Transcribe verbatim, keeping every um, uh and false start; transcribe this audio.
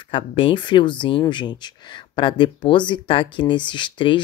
Ficar bem friozinho, gente, para depositar aqui nesses três.